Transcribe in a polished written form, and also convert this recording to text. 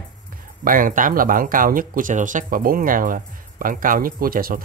3.800 là bản cao nhất của chè sổ sách và 4.000 là bản cao nhất của chè sổ.